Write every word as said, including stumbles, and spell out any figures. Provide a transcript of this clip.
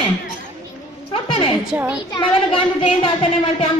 ಹೌದಾನೆ? ನಾವೆಲ್ಲ ಗಾಂಧಿ ಜಯಂತಿ ಆಚರಣೆ ಮಾಡ್ತೀವಿ.